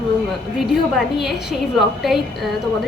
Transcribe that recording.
Video বানিয়ে সেই ভ্লগটাই তোমাদের।